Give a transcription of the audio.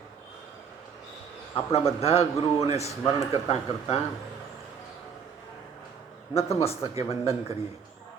આપણા બધા ગુરુઓને સ્મરણ કરતાં કરતાં નતમસ્તકે વંદન કરીએ.